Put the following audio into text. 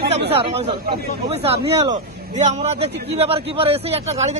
Officer নিয়ে এলো, দিয়ে আমরা দেখছি কি ব্যাপার কি ব্যাপার, এসেই একটা গাড়ি।